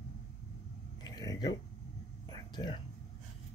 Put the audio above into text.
There you go. Right there.